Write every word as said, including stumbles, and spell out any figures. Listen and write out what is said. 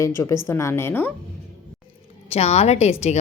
చూపిస్తున్నాను నేను. చాలా టేస్టీగా.